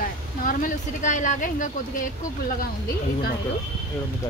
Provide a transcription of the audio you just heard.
Normal ఉసిరికాయ లాగా ఇంకా కొద్దిగా ఎక్కువ పుల్లగా ఉంది ఈ కాయలు. ఈ రెండు.